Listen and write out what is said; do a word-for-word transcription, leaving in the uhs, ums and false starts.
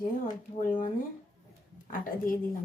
যে অল্প পরিমাণে আটা দিয়ে দিলাম।